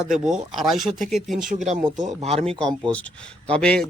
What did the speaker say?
দেব 250 থেকে 300 গ্রাম মতো vermi compost. তবে